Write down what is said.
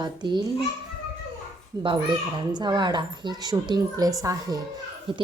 बावडेकरांचा वाडा ही एक shooting place आहे. इथे.